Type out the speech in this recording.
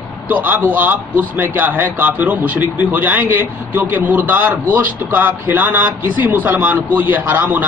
तो अब आप उसमें क्या है, काफिर मुशरिक भी हो जाएंगे, क्योंकि मुर्दार गोश्त का खिलाना किसी मुसलमान को ये हराम।